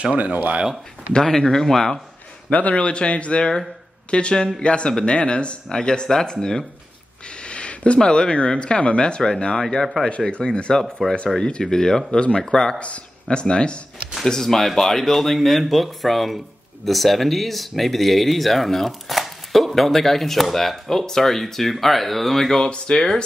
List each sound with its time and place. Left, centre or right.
0.1 s speech: right
1.4 s speech: centre
2.5 s a man's voice: left
2.8 s speech: left
10.7 s speech: centre
12.7 s speech: left
14.2 s speech: centre
22.7 s speech: left